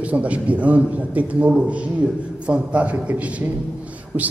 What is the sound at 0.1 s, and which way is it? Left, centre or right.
A man's voice, right.